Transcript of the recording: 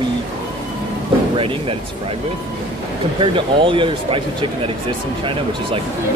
Breading that it's fried with, compared to all the other spicy chicken that exists in China, which is like